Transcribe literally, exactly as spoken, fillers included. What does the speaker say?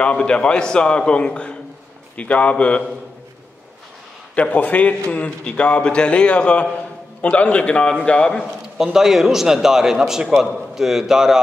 Gabe der Weissagung, die Gabe der Propheten, die Gabe der Lehrer und andere Gnadengaben. On daje różne dary, na przykład y, dara.